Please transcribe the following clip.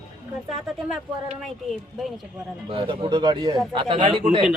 खर्च आता ते माझ्या पोराला माहिती आहे, बहिणीच्या पोराला. आता कुठं गाडी आहे? आता गाडी कुठे आहे?